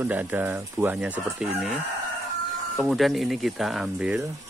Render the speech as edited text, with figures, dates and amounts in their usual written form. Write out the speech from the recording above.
Tidak ada buahnya seperti ini. Kemudian ini kita ambil.